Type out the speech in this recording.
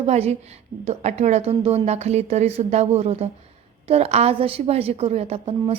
भाजी आठवड्यातून दोनदा खाली तरीसुद्धा बोर होतं. तर आज अशी भाजी करूयात आपण. मस्त.